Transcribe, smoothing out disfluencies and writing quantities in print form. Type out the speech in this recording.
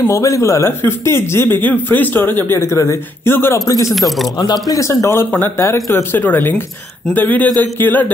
மொபைலுக்குள்ளால 50 GBக்கு free storage எப்படி எடுக்கிறது, இதுக்கு ஒரு அப்ளிகேஷன் தேவைப்படும். அந்த அப்ளிகேஷன் டவுன்லோட் பண்ண டைரக்ட் வெப்சைட்டோட லிங்க் இந்த வீடியோக்கு கீழே.